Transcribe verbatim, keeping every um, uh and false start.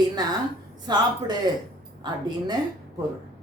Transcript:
அப்படின்னா சாப்பிடு அப்படின்னு பொருள்.